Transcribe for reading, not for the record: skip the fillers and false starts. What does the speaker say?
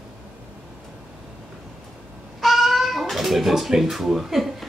But that is painful.